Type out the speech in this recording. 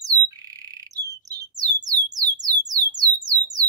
(no speech)